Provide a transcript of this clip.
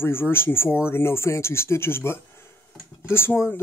Reverse and forward and no fancy stitches, but this